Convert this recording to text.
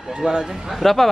Jual aja. Berapa,